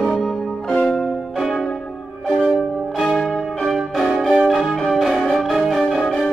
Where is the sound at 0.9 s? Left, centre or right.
Centre.